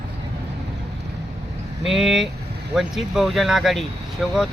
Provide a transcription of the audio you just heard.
मी Vanchit Bahujan आघाडी Shevgaon.